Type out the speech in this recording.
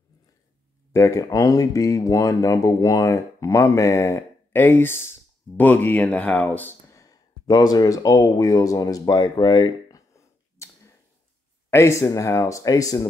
There can only be one number one. My man, Ace Boogie in the house. Those are his old wheels on his bike, right? Ace in the house. Ace in the